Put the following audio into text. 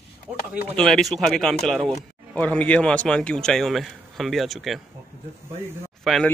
तो मैं भी इसको खा के काम चला रहा हूँ अब। और हम आसमान की ऊंचाइयों में हम भी आ चुके हैं फाइनली।